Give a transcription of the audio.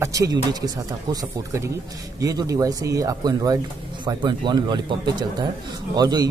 अच्छे यूजेज के साथ आपको सपोर्ट करेगी। ये जो डिवाइस है ये आपको एंड्रॉयड 5.1 लॉलीपॉप पे चलता है और जो।